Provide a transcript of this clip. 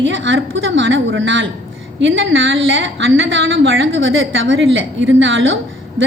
அற்புதமான ஒரு நாள். இந்த நாளில் அன்னதானம் வழங்குவது தவறில்லை. இருந்தாலும்.